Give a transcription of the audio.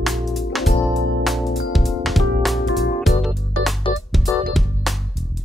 (no speech)